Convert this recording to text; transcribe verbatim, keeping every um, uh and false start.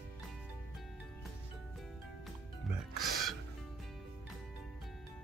Max.